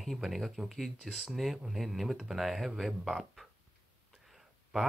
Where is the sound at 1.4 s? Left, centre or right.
Centre.